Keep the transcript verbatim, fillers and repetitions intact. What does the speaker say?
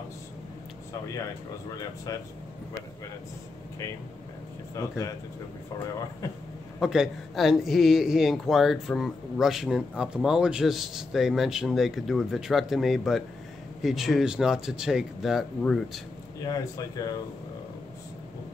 So yeah, he was really upset when it, when it came, and he thought Okay. that it will be forever. Okay, and he, he inquired from Russian ophthalmologists. They mentioned they could do a vitrectomy, but he chose not to take that route. Yeah, it's like a, uh,